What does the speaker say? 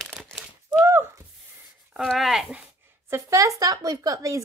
Woo! Alright, so first up we've got these